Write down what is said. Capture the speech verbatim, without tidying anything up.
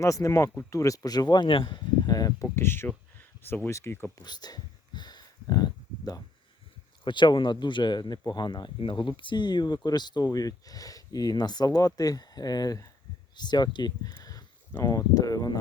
У нас нема культури споживання е, поки що савойської капусти. Е, да. Хоча вона дуже непогана, і на голубці її використовують, і на салати е, всякі. От, е, вона.